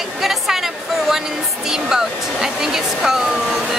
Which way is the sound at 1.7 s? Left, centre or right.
Centre.